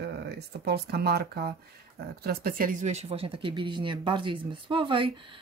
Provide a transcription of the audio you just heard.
Jest to polska marka, która specjalizuje się właśnie w takiej bieliźnie bardziej zmysłowej.